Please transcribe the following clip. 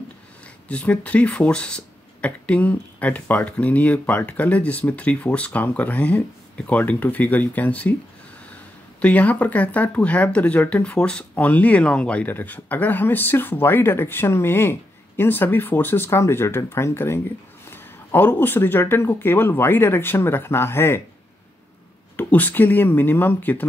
जिसमें three force acting at particle, यानी ये पार्टिकल है जिसमें थ्री फोर्स काम कर रहे हैं, according to figure you can see. तो यहाँ पर कहता है to have the resultant force only along y direction. अगर हमें सिर्फ वाई डायरेक्शन में इन सभी फोर्सेस का हम रिजल्टेंट फाइंड करेंगे और उस रिजल्टेंट को केवल वाई डायरेक्शन में रखना है तो उसके लिए मिनिमम कितना।